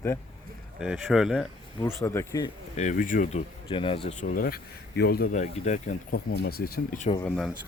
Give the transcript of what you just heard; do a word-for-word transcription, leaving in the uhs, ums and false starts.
De e, şöyle Bursa'daki e, vücudu cenazesi olarak yolda da giderken kokmaması için iç organlarını.